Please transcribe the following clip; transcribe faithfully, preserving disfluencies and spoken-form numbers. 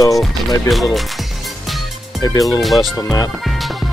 So it may be a little, maybe a little less than that.